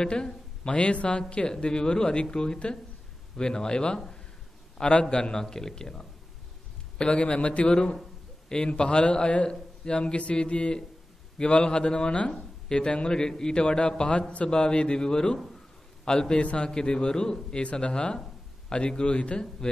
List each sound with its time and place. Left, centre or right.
0.0 s a man's voice: left